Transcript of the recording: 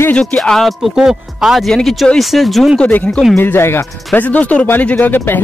जो कि आपको आज यानी कि 24 जून को देखने को मिल जाएगा। वैसे दोस्तों रूपाली जगह के पहले।